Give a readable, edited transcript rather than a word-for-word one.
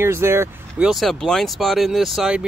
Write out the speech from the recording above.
Mirrors there. We also have blind spot in this side.